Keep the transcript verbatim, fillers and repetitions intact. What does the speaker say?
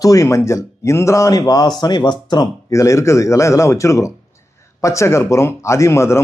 கஸ்தூரி மஞ்சள், இந்திராணி வாசனை வஸ்திரம் இதில் இருக்குது. இதெல்லாம் இதெல்லாம் வச்சிருக்கிறோம். பச்சை கற்பூரம், அதிமதுரம்.